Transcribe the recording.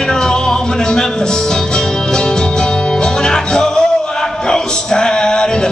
Allman in Memphis. But when I go, I go stat into